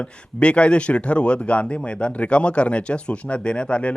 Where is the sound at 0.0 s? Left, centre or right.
Left.